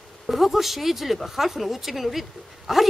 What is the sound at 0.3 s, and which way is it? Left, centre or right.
A woman's voice, centre.